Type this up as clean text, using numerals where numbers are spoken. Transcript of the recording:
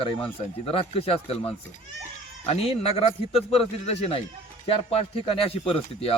आहे माणसांची, तर राहत कशी असतील माणसं? आणि नगरात हितच परिस्थिती तशी नाही, 4-5 ठिकाणी अशी परिस्थिती आहे.